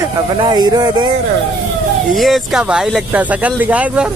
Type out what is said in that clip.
अपना हीरो है, देख रहे हो, ये इसका भाई लगता है। शकल दिखा एक बार।